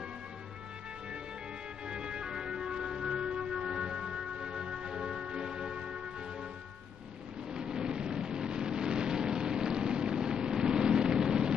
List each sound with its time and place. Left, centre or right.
1.9 s music: right
7.5 s thunder: centre